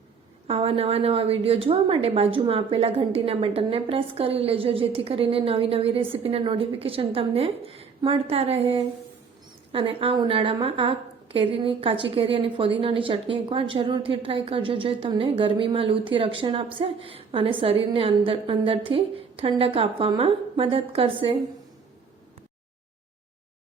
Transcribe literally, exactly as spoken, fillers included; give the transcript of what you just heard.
આવા નવા નવા વિડીયો જોવા માટે બાજુમાં આપેલા ઘંટીના બટનને પ્રેસ કરી લેજો, જેથી કરીને નવી નવી રેસીપીના નોટિફિકેશન તમને મળતા રહે. અને આ ઉનાળામાં આ કેરીની, કાચી કેરી અને ફોદીનાની ચટણી એકવાર જરૂરથી ટ્રાય કરજો, જે તમને ગરમીમાં લૂથી રક્ષણ આપશે અને શરીરને અંદર અંદરથી ઠંડક આપવામાં મદદ કરશે.